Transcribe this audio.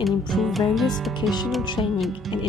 And improve various vocational training and